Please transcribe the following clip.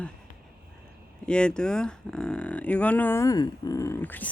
얘도 이거는.